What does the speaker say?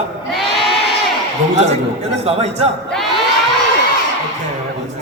네! 너무 잘해요. 아직 에너지 남아있죠? 네! 오케이.